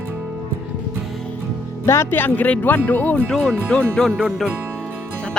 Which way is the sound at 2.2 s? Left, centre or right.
Left.